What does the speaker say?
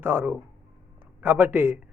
కాబట్టి.